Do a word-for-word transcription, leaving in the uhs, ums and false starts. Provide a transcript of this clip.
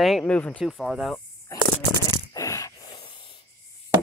They ain't moving too far, though.